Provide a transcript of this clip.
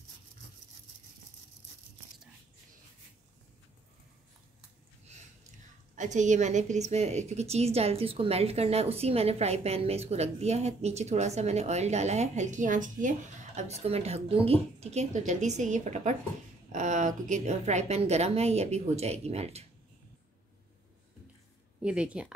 अच्छा, ये मैंने फिर इसमें क्योंकि चीज़ डाली थी उसको मेल्ट करना है, उसी मैंने फ्राई पैन में इसको रख दिया है। नीचे थोड़ा सा मैंने ऑयल डाला है, हल्की आंच की है। अब इसको मैं ढक दूँगी, ठीक है। तो जल्दी से ये फटाफट, क्योंकि फ्राई पैन गर्म है, ये अभी हो जाएगी मेल्ट। ये देखें।